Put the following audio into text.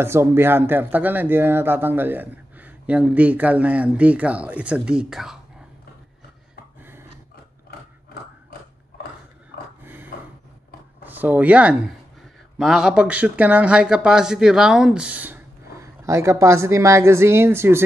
Zombie Hunter. Tagal na, hindi na natatanggal yan. Yung decal na yan. Decal. It's a decal. So, yan. Makakapag-shoot ka ng high capacity rounds, high capacity magazines using